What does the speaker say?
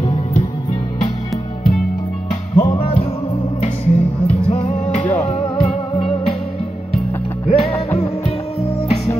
Yo.